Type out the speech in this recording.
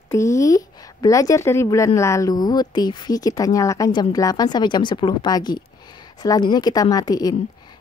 Belajar dari bulan lalu, TV kita nyalakan jam 8 sampai jam 10 pagi. Selanjutnya kita matiin.